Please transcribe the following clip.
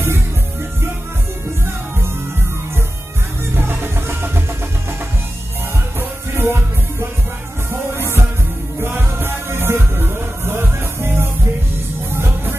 Yes, you're my superstar. Anointed one, God's righteous holy Son, God of everything, the Lord of Lords and King of Kings. The